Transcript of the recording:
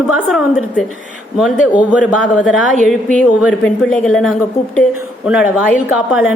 பாசுரம் வந்துடுது. வந்து ஒவ்வொரு பாகவதரா எழுப்பி ஒவ்வொரு பெண் பிள்ளைகளை நாங்கள் கூப்பிட்டு உன்னோட வாயில் காப்பாள.